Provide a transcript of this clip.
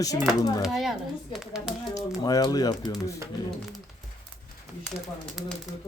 Şimdi bunlar? Mayalı. Mayalı yapıyorsunuz. İş yapanın kılığı kötü.